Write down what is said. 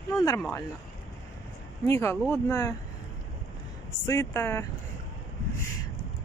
Ну, нормально. Не голодная, сытая.